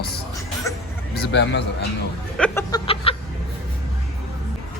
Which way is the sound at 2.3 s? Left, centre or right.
Centre.